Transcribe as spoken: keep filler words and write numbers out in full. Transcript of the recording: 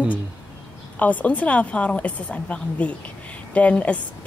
Aus unserer Erfahrung ist es einfach ein Weg, denn es